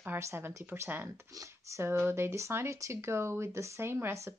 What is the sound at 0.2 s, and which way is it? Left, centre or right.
Speech, right.